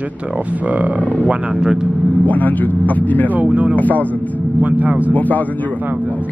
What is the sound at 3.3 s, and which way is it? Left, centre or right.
Speech, right.